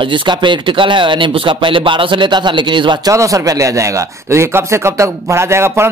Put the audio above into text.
और जिसका प्रैक्टिकल है यानी उसका पहले 1200 लेता था, लेकिन इस बार 1400 रुपया लिया जाएगा। तो ये कब से कब तक भरा जाएगा फॉर्म?